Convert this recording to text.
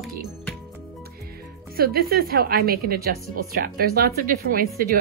So this is how I make an adjustable strap. There's lots of different ways to do it.